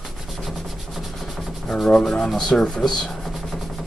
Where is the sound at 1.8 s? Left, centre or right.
Centre.